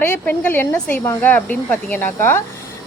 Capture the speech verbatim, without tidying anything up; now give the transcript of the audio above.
நிறைய பெண்கள் என்ன செய்வாங்க அப்படின்னு பார்த்தீங்கன்னாக்கா.